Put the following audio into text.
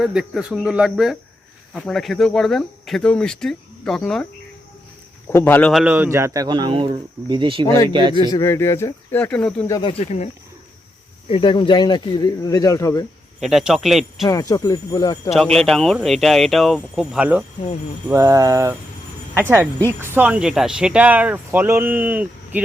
দেখতে সুন্দর লাগবে, আপনারা খেতেও পারবেন, খেতেও মিষ্টি, টক নয়। খুব ভালো ভালো জাত এখন আঙুর বিদেশি ভ্যারাইটি আছে। অনেক বিদেশি ভ্যারাইটি আছে। এই একটা নতুন জাত আছে এখানে, এটা এখন জানি না কি রেজাল্ট হবে। এটা চকলেট। হ্যাঁ, চকলেট বলে একটা। চকলেট আঙুর, এটাও খুব ভালো। হুম হুম। আচ্ছা, ডিকসন যেটা, সেটার ফলন।